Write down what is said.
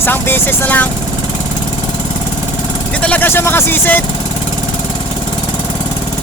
Isang beses na lang. Hindi talaga siya makasisid.